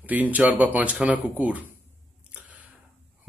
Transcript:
3, 4 বা 5খানা কুকুর।